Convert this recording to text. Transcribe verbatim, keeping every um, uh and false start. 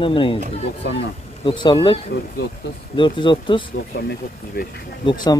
Nomeringizni? doksandan. do'qsonlik to'rt yuz o'ttiz to'rt yuz o'ttiz to'qson besh o'ttiz besh. to'qson.